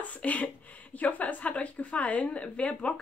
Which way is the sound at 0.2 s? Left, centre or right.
Left.